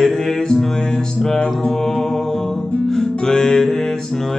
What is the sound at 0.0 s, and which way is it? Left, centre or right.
Music, centre.